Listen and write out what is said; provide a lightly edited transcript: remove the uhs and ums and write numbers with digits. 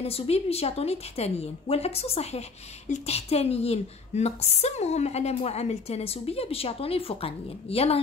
التناسبيه باش يعطوني التحتانيين، والعكس صحيح، التحتانيين نقسمهم على معامل تناسبيه باش يعطوني الفوقانيين. يلا.